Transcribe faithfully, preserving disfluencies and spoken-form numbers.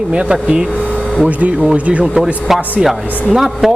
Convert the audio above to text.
Alimenta aqui os, os disjuntores parciais. Na